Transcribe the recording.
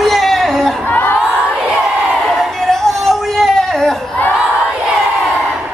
Yeah! Oh yeah! Can I get a oh yeah? Oh yeah!